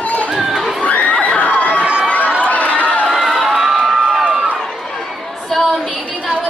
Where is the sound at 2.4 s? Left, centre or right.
Left.